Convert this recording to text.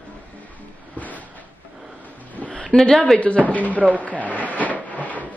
Nedávej to zatím broukem.